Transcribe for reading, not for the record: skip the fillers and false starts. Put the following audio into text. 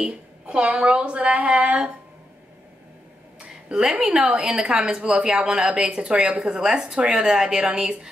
Cornrows that I have. Let me know in the comments below if y'all want to update tutorial, because the last tutorial that I did on these,